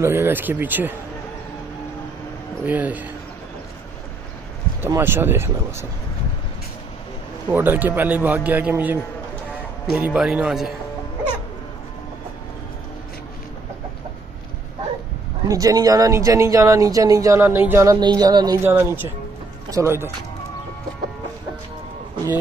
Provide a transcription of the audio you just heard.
लगेगा इसके पीछे। ये तमाशा देखना बस। वो डर के पहले ही भाग गया कि मुझे मेरी बारी ना आ जाए। नीचे नहीं जाना, नीचे नहीं जाना, नीचे नहीं जाना, नहीं जाना, नहीं जाना, नहीं जाना नीचे। चलो इधर। ये।